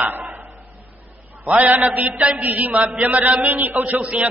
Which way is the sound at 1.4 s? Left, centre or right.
Right.